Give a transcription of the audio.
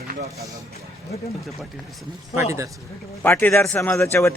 पाटीदार समाजाच्या वतीने.